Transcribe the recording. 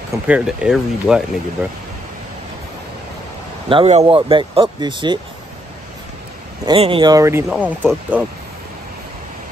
Compared to every black nigga, bro. Now we gotta walk back up this shit. And you already know I'm fucked up.